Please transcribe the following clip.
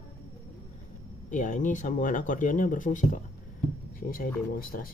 Ya, ini sambungan akordionnya berfungsi kok. Sini saya demonstrasi.